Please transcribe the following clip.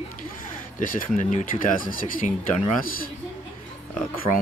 This is from the new 2016 Donruss. Chrome.